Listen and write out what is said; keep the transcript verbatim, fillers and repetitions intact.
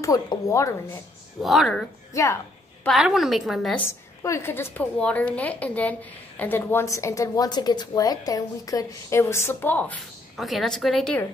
Put water in it. Water? Yeah, but I don't want to make my mess. Well, you could just put water in it, and then, and then once, and then once it gets wet, then we could, it will slip off. Okay, that's a good idea.